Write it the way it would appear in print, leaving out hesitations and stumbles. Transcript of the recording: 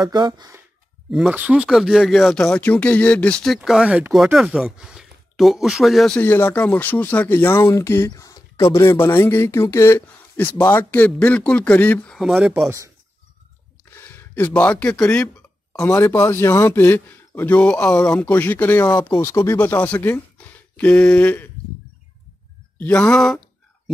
इलाका मखसूस कर दिया गया था, क्योंकि ये डिस्ट्रिक्ट का हेडक्वार्टर था, तो उस वजह से ये इलाका मखसूस था कि यहाँ उनकी कब्रें बनाई गई। क्योंकि इस बाग के बिल्कुल करीब हमारे पास, इस बाग के करीब हमारे पास यहाँ पे जो हम कोशिश करें आपको उसको भी बता सकें कि यहाँ।